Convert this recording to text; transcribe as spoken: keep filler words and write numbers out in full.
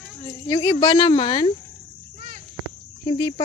Yung iba naman, hindi pa.